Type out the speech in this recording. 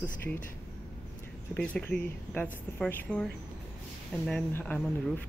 The street. So basically that's the first floor, and then I'm on the roof.